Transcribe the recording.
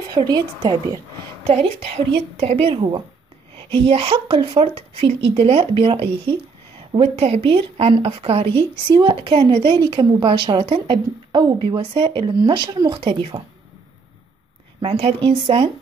حرية التعبير. تعريف حرية التعبير هي حق الفرد في الإدلاء برأيه والتعبير عن أفكاره، سواء كان ذلك مباشرة أو بوسائل النشر مختلفة. معناتها الإنسان.